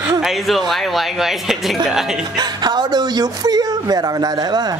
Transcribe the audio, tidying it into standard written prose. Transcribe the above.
ឯងសួរវាយវាយវាយចឹងដែរ How do you feel? មានអារម្មណ៍ណាដែរបាទ?